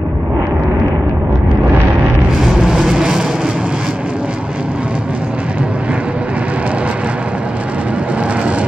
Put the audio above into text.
(no speech)